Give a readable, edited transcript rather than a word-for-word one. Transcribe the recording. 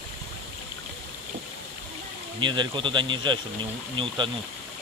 Мне далеко туда не езжай, чтобы не утонуть.